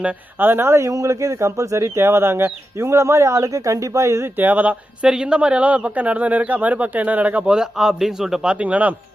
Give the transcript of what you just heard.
அதனால இவங்களுக்கு இது கம்பல்சரி தேவைதாங்க. இவங்கள மாதிரி ஆளுக்கு கண்டிப்பாக இது தேவைதான். சரி, இந்த மாதிரி எல்லாம் ஒரு பக்கம் நடந்து இருக்கா, மறுபக்கம் என்ன நடக்க போகுது அப்படின்னு சொல்லிட்டு பார்த்தீங்கன்னா,